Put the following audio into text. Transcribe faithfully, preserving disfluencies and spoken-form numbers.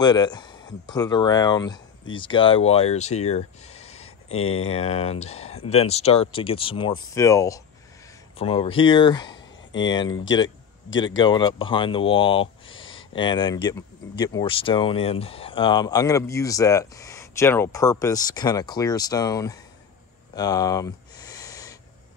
It and put it around these guy wires here, and then start to get some more fill from over here and get it get it going up behind the wall, and then get get more stone in. Um, I'm gonna use that general purpose kind of clear stone. Um,